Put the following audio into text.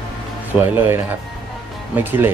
สวยเลยนะครับ ไม่ขี้เหร่